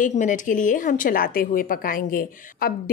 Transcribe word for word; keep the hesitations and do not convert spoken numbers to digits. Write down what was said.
एक मिनट के लिए हम चलाते हुए पकाएंगे। अब।